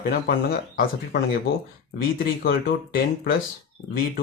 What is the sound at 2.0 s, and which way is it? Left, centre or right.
Speech, left.